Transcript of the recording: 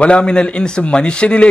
വലാ മിനൽ ഇൻസ്, മനുഷ്യരിലേക്ക്.